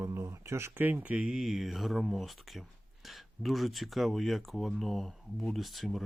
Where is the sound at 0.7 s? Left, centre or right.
Right.